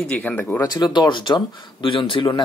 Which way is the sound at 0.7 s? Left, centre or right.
Left.